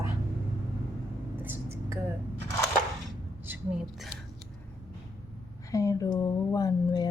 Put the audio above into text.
ติดสติกเกอร์ สักนิด ให้รู้วันเว